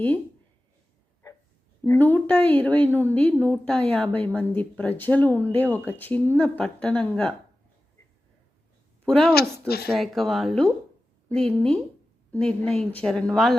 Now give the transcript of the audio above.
120 నుండి 150 మంది ప్రజలు ఉండే ఒక చిన్న పట్టణంగా పురావస్తు శాఖ వాళ్ళు దీన్ని నిర్ణయించారండి. వాళ్ళ.